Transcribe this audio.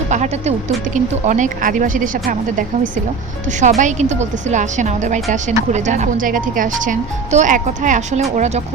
পাহাড়টাতে উঠতে উঠতে কিন্তু অনেক আদিবাসীদের সাথে আমাদের দেখা হয়েছিল। তো সবাই কিন্তু বলতেছিল আসেন আমাদের বাড়িতে আসেন, ঘুরে যান, কোন জায়গা থেকে আসছেন। তো এক কথায় আসলে ওরা যখন